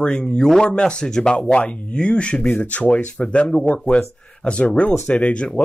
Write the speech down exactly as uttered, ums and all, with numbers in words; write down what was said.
Your message about why you should be the choice for them to work with as a real estate agent.